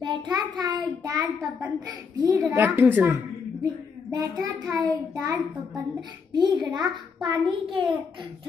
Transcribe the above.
बैठा था एक डाल पर बंदर भीग रहा। एक्टिंग से। बैठा था एक डाल पर बंदर भीग रहा पानी के।